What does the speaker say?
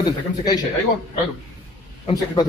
بدلتك، امسك اي شيء. أيوه حلو، امسك.